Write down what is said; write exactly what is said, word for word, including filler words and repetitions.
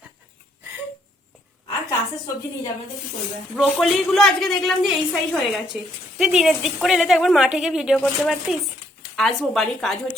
আর চাষের সবজি নিয়ে যাবে না তো কি করবে? ব্রোকলি গুলো আজকে দেখলাম যে এই সাইজ হয়ে গেছে। তুই দিনের দিক করে এলে তো একবার মাঠে গিয়ে ভিডিও করতে পারতিস। আসবো, বাড়ির কাজ হচ্ছে।